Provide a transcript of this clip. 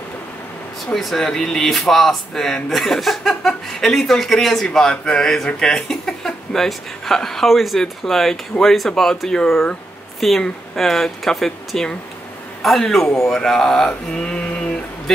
So it's really fast and a little crazy, but it's okay. Nice. How is it like? What is about your team, cafe team? Allora,